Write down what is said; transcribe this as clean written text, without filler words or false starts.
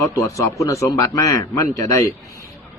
ตรวจสอบคุณสมบัติมา มันจะได้